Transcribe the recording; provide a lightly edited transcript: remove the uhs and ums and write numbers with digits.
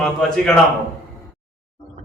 महत्वाची घडामोड.